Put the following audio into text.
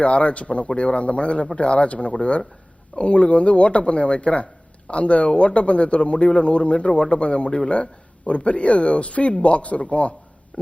ஆராய்ச்சி பண்ணக்கூடியவர், அந்த மனிதர்களை பற்றி ஆராய்ச்சி பண்ணக்கூடியவர், உங்களுக்கு வந்து ஓட்டப்பந்தயம் வைக்கிறேன். அந்த ஓட்டப்பந்தயத்தோட முடிவில் 100 மீட்டர் ஓட்டப்பந்தயம் முடிவில் ஒரு பெரிய ஸ்வீட் பாக்ஸ் இருக்கும்.